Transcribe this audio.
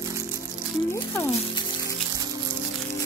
Yeah.